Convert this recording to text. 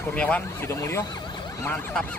Kurniawan Sidomulyo, mantap.